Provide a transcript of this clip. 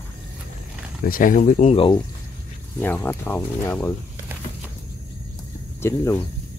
Mà Sang không biết uống rượu, nhào hết hồn nhào bự chín luôn.